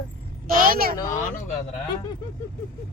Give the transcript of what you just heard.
నాను కాదురా.